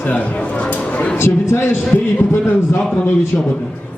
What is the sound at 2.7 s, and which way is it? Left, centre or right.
Speech, centre.